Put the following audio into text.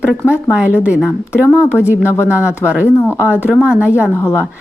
Прикмет має людина. Трьома подібна вона на тварину, а трьома на янгола.